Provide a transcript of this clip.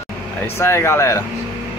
É isso aí, galera.